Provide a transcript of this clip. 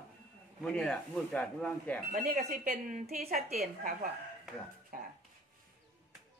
มื้อนี้ล่ะ มื้อสาดว่างแจ้ง บัดนี้ก็สิเป็นที่ชัดเจนค่ะพ่อ จ้ะ ค่ะ